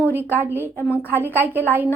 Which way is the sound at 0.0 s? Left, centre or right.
Right.